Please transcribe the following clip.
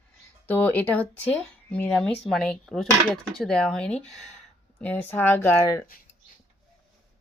তো এটা হচ্ছে নিরামিষ, মানে রসুন পেঁয়াজ কিছু দেওয়া হয়নি, শাক আর।